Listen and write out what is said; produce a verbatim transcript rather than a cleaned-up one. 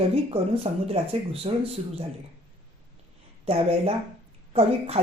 कवी करून समुद्राचे घुसळण सुरू झाले. त्यावेळेला कवी खा.